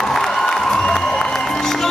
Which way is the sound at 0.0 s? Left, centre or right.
Centre.